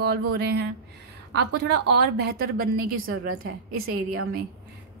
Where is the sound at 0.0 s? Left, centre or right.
Right.